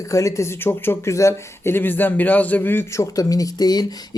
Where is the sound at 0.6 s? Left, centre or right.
Left.